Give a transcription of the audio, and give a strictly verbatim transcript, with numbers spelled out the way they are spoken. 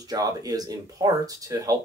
Job is in part to help.